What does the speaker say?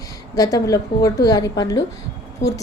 గతంలో పోటుగాని పనులు పూర్తి.